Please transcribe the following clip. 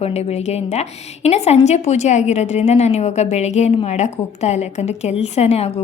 ಬೆಳಗ್ಗೆಯಿಂದ. ಇನ್ನು ಸಂಜೆ ಪೂಜೆ ಆಗಿರೋದ್ರಿಂದ ನಾನು ಇವಾಗ ಬೆಳಗ್ಗೆ ಏನು ಮಾಡೋಕ್ಕೆ ಹೋಗ್ತಾ ಇಲ್ಲ, ಯಾಕಂದರೆ ಕೆಲಸನೇ.